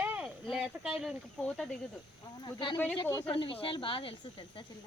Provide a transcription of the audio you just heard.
లేతకాయలు ఇంక పూత దిగదు. కానీ ఉషకి కొన్ని విషయాలు బాగా తెలుసు తెలుసా చిన్న.